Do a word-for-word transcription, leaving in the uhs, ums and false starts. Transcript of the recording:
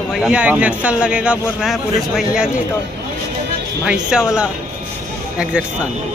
भैया इंजेक्शन लगेगा बोल रहे हैं पुलिस भैया जी, तो भैंसा वाला इंजेक्शन।